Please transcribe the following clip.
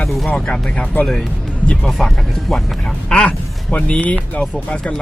ดูมากกว่ากันนะครับ ก็เลยหยิบมาฝากกันในทุกวันนะครับอ่ะวันนี้เราโฟกัสกัน